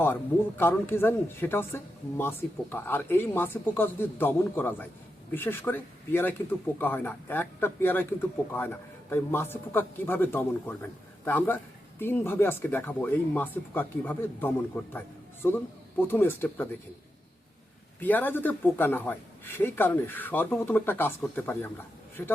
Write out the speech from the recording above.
হওয়ার মূল কারণ কি জানেন? সেটা হচ্ছে মাছি পোকা। আর এই মাছি পোকা যদি দমন করা যায়, বিশেষ করে পেয়ারায় কিন্তু পোকা হয় না, একটা পেয়ারায় কিন্তু পোকা হয় না। তাই মাছি পোকা কিভাবে দমন করবেন, তাই আমরা তিনভাবে আজকে দেখাবো এই মাছি পোকা কিভাবে দমন করতে হয়। চলুন প্রথম স্টেপটা দেখে নিই। পেয়ারা যাতে পোকা না হয় সেই কারণে সর্বপ্রথম একটা কাজ করতে পারি আমরা, সেটা